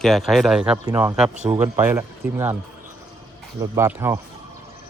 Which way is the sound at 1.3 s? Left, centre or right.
Right.